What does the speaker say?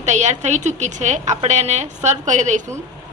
તૈયાર થઈ ચૂકી છે. આપણે એને સર્વ કરી દઈશું.